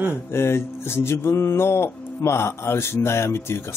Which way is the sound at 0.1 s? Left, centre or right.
Left.